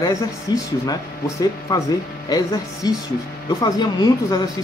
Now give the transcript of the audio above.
Exercícios, né? Você fazer exercícios. Eu fazia muitos exercícios.